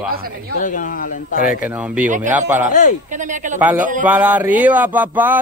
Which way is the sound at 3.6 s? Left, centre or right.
Centre.